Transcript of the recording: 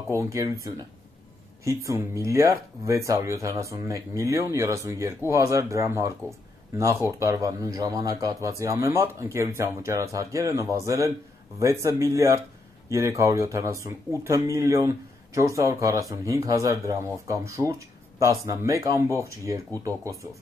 Ընկերությունը՝ 50 միլիարդ 671 միլիոն 32 հազար դրամ հարկով։ Նախորդ տարվա նույն ժամանակահատվածի համեմատ ընկերության վճարած հարկերը նվազել են 6 միլիարդ 378 միլիոն 445 հազար դրամով կամ շուրջ 11,2%-ով։